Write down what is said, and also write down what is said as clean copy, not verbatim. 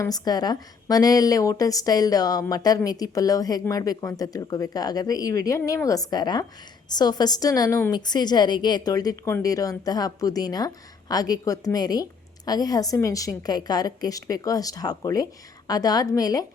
ನಮಸ್ಕಾರ. ಮನೆಯಲ್ಲೇ hotel style matar methi pulao ಹೇಗೆ ಮಾಡಬೇಕು ಅಂತ ತಿಳ್ಕೊಬೇಕಾ? ಹಾಗಾದರೆ ಈ ವಿಡಿಯೋ ನಿಮಗೋಸ್ಕರ. ಸೊ ಫಸ್ಟು ನಾನು ಮಿಕ್ಸಿ ಜಾರಿಗೆ ತೊಳೆದಿಟ್ಕೊಂಡಿರೋಂತಹ ಪುದೀನ, ಹಾಗೆ ಕೊತ್ತಂಬರಿ, ಹಾಗೆ ಹಸಿಮೆಣ್ಸಿನ್ಕಾಯಿ, ಖಾರಕ್ಕೆ ಎಷ್ಟು ಬೇಕೋ ಅಷ್ಟು ಹಾಕ್ಕೊಳ್ಳಿ. ಅದಾದಮೇಲೆ.